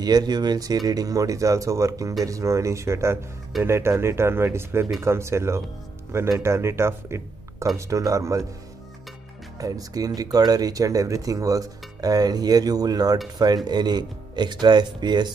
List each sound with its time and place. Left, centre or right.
0.0 s speech: right
7.7 s speech: right
9.6 s speech: right
13.7 s speech: right